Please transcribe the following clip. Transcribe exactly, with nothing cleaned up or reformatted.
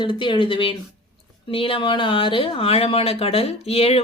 எழுதுவேன். நீளமான ஆறு, ஆழமான கடல், ஏழு.